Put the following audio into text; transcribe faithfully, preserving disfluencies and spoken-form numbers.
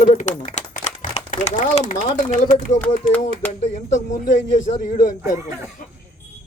నిలబెట్టుకున్నాం. ఒకవేళ మాట నిలబెట్టుకోకపోతే ఏమవుద్దంటే, ఇంతకు ముందు ఏం చేశారు ఈడు అంతే అనుకుంటాం.